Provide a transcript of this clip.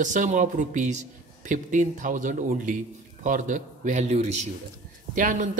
Sum of ₹15,000 only for the value received. त्यानंतर.